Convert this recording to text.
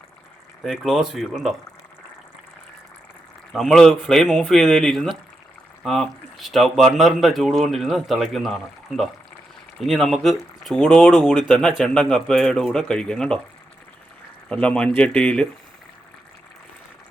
Close view കണ്ടോ? നമ്മൾ flame off ചെയ്തതിലിരുന്ന് ആ സ്റ്റവ് ബർണറിന്റെ ചൂട് കൊണ്ടിരുന്ന് തിളയ്ക്കുന്നതാണ് കണ്ടോ. ഇനി നമുക്ക് ചൂടോടുകൂടി തന്നെ ചെണ്ടൻ കപ്പയുടെ കൂടെ കഴിക്കാം കണ്ടോ. നല്ല മൺചട്ടിയിൽ.